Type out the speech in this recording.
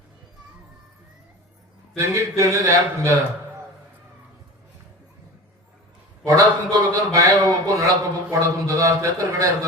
ತೆಂಗಿನ ತಿಳಿ ಯಾರು ತುಂಬ್ಯಾರ? ಕೊಡ ತುಂಬ್ಕೋಬೇಕಾದ್ರೆ ಬಾಯಾಗ ಹೋಗ್ಬೇಕು, ನಳಕ್ ಹೋಗ್ಬೇಕು, ಕೊಡ ತುಂಬ್ತದ. ಅಷ್ಟು ಎತ್ತರ ಗಿಡ ಇರ್ತದ.